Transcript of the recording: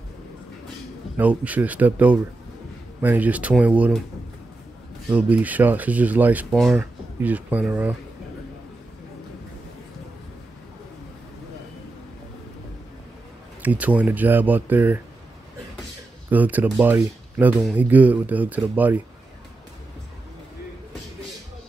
Nope, you should have stepped over. Man, he just toying with him. Little bitty shots. It's just light sparring. He just playing around. He toying the jab out there. Good hook to the body. Another one. He good with the hook to the body.